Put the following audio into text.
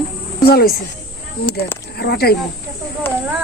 জাল হইছে, ওই দেখ আর আটাইব।